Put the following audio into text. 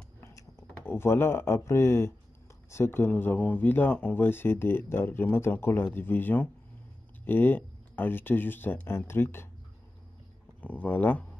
Voilà, après ce que nous avons vu là, on va essayer de remettre encore la division et ajouter juste un truc. Voilà.